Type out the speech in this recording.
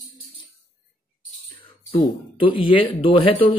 2, तो ये 2 है तो